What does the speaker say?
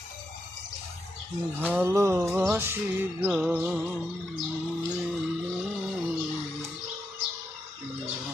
ভালোবাসি গো।